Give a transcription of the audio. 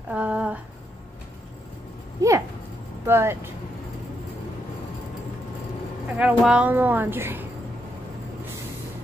Yeah, but I got a while in the laundry.